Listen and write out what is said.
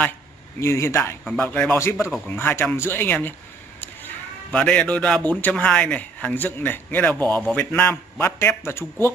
Như hiện tại, còn cái bao ship mất khoảng 250 anh em nhé. Và đây là đôi loa 4.2 này, hàng dựng này, nghĩa là vỏ vỏ Việt Nam, bát tép là Trung Quốc.